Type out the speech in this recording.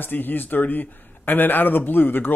He's dirty. And then out of the blue, the girl